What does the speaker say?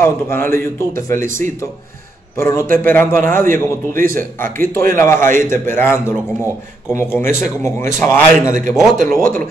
En tu canal de YouTube, te felicito. Pero no estoy esperando a nadie, como tú dices. Aquí estoy en la bajadita esperándolo, como con esa vaina de que bótenlo, bótenlo.